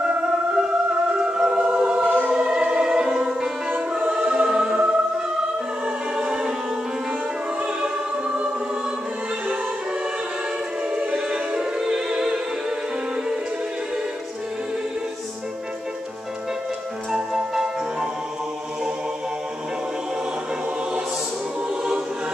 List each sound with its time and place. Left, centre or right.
0.0 s music: centre
4.0 s music: right
5.9 s choir: centre
10.8 s choir: right
11.1 s music: centre
17.1 s music: centre